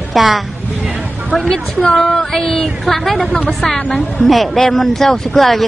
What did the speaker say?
ចា រួចមានឆ្ងល់អីខ្លះទេនៅក្នុងប្រាសាទហ្នឹង? ណែដែលមិនសូវស្គាល់។